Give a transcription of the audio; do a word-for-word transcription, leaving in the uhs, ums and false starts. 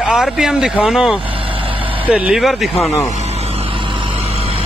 RPM दिखाना ते liver दिखाना।